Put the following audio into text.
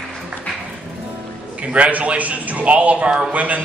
Congratulations to all of our women.